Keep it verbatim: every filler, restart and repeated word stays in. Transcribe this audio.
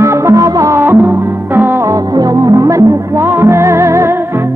បវក៏ខ្ញុំមិនខ្វល់។